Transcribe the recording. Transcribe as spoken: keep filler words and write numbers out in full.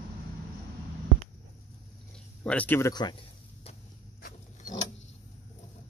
Right, let's give it a crack.